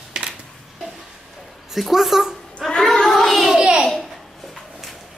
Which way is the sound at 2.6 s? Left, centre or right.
Centre.